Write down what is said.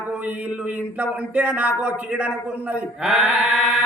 ఇల్లు ఇంట్లో ఉంటే నాకు కీడనుకున్నది.